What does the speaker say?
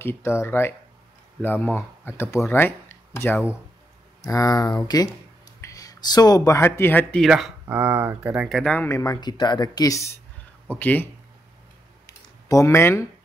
Kita ride lama ataupun ride jauh. Ha, okey. So berhati-hatilah. Ha, kadang-kadang memang kita ada kes. Okey. Pomen.